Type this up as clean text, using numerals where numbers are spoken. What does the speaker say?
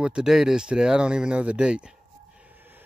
What the date is today, I don't even know the date.